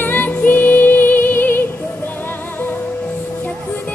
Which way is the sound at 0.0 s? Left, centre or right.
Left.